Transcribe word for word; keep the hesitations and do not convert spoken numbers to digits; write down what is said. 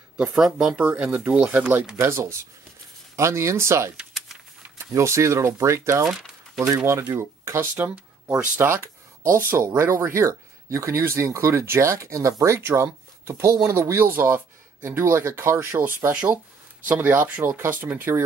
the front bumper, and the dual headlight bezels. On the inside, you'll see that it'll break down whether you want to do custom or stock. Also, right over here, you can use the included jack and the brake drum to pull one of the wheels off and do like a car show special. Some of the optional custom interior